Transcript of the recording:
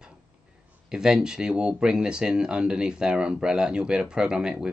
eventually will bring this in underneath their umbrella, and you'll be able to program it